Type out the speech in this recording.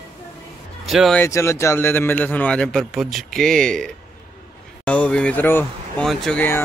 चलो भाई चलो चलते ते मिलते थानू आजमपुर पुज के। आओ भी मित्रों पहुंच चुके हैं।